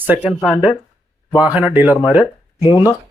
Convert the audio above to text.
Second hand വാഹന ഡീലർമാർ, 3.